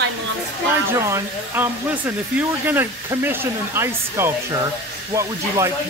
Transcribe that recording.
Hi, John. Listen, if you were going to commission an ice sculpture, what would you like?